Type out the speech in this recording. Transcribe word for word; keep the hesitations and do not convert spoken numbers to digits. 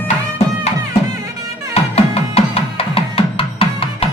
(no speech)